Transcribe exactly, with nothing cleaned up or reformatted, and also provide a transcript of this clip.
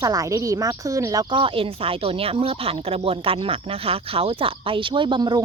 สลายได้ดีมากขึ้น แล้วก็เอนไซม์ตัวเนี้ยเมื่อผ่านกระบวนการหมักนะคะ เขาจะไปช่วยบำรุง